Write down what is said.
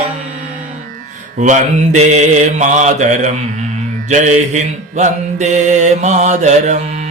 Vande Mataram, Jai Hind, Vande Mataram.